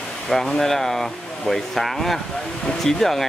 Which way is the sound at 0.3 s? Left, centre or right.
Centre.